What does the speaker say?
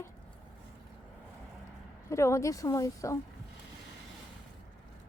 그래, 어디 숨어 있어?